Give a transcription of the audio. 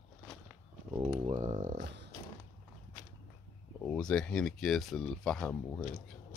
وزايحين اكياس الفحم وهيك.